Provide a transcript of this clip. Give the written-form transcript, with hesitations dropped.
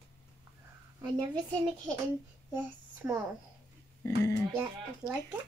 I never seen a kitten this small. Yeah, it's like it.